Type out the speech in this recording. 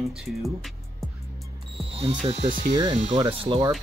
To insert this here and go at a slow RPM.